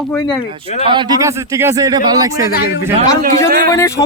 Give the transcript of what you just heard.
ঠিক আছে, ঠিক আছে, এটা ভালো লাগছে বিষয়টা। কারণ কিসের জন্য?